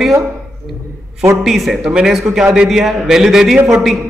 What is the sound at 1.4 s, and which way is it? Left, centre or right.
A man's voice, centre.